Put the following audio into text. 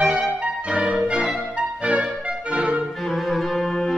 (no speech)